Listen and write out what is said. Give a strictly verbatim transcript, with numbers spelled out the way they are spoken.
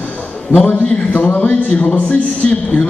Молоді, талановиті, голосисті.